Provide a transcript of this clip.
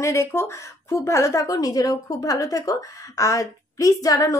রেখো। খুব ভালো থাকো, নিজেরাও খুব ভালো থেকো। আর প্লিজ যারা